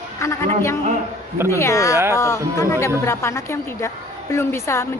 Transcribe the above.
Anak-anak yang tertentu ya, tertentu kan ada beberapa anak yang belum bisa.